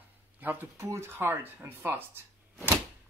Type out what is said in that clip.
You have to pull it hard and fast.